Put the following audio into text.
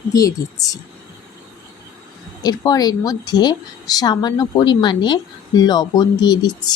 দিয়ে দিচ্ছি। এরপর এর মধ্যে সামান্য পরিমাণে লবণ দিয়ে দিচ্ছি।